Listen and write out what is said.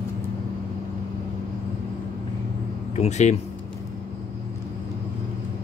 Trung sim.